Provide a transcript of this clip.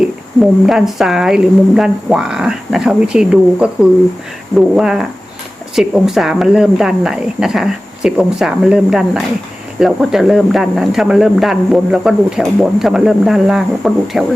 มุมด้านซ้ายหรือมุมด้านขวานะคะ วิธีดูก็คือดูว่า 10 องศามันเริ่มด้านไหนนะคะ 10 องศามันเริ่มด้านไหน เราก็จะเริ่มด้านนั้น ถ้ามันเริ่มด้านบนเราก็ดูแถวบน ถ้ามันเริ่มด้านล่างเราก็ดูแถว